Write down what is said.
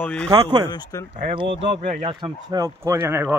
Kako je? Evo dobro, ja sam sve opkoljen, evo.